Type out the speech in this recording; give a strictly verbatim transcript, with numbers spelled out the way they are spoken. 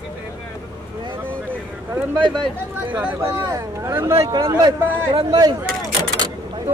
करण भाई भाई करण भाई करण भाई करण भाई।